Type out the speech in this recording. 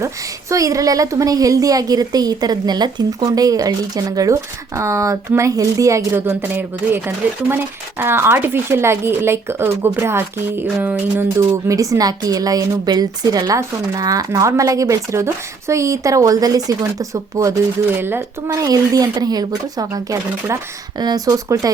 So ಇದರಲ್ಲೆಲ್ಲ ತುಂಬಾ ಹೆಲ್ದಿಯಾಗಿರುತ್ತೆ. ಈ ಥರದ್ನೆಲ್ಲ ತಿಂದ್ಕೊಂಡೇ ಹಳ್ಳಿ ಜನಗಳು ತುಂಬಾ ಹೆಲ್ದಿಯಾಗಿರೋದು ಅಂತಲೇ ಹೇಳ್ಬೋದು. ಯಾಕಂದರೆ ತುಂಬಾ ಆರ್ಟಿಫಿಷಿಯಲ್ ಆಗಿ ಲೈಕ್ ಗೊಬ್ಬರ ಹಾಕಿ, ಇನ್ನೊಂದು ಮೆಡಿಸಿನ್ ಹಾಕಿ ಎಲ್ಲ ಏನು ಬೆಳೆಸಿರಲ್ಲ. ಸೊ ನಾರ್ಮಲಾಗಿ ಬೆಳೆಸಿರೋದು. ಸೊ ಈ ಥರ ಹೊಲದಲ್ಲಿ ಸಿಗುವಂಥ ಸೊಪ್ಪು ಅದು ಇದು ಎಲ್ಲ ತುಂಬಾ ಹೆಲ್ದಿ ಅಂತಲೇ ಹೇಳ್ಬೋದು. ಸೊ ಹಾಗಾಗಿ ಅದನ್ನು ಕೂಡ ಸೋಸ್ಕೊಳ್ತಾ.